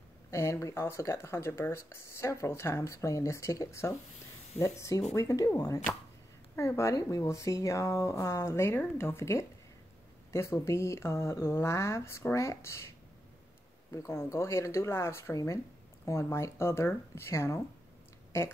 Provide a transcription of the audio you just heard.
And we also got the 100 burst several times playing this ticket. So let's see what we can do on it. All right, everybody, we will see y'all later. Don't forget, this will be a live scratch. We're going to go ahead and do live streaming on my other channel,